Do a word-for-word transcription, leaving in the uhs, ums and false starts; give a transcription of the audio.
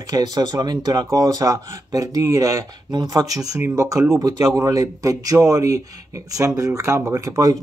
Perché è stata solamente una cosa per dire, non faccio nessun in bocca al lupo, ti auguro le peggiori, eh, sempre sul campo, perché poi.